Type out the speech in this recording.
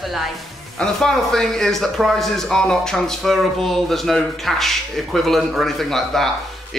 For life. And the final thing is that prizes are not transferable. There's no cash equivalent or anything like that.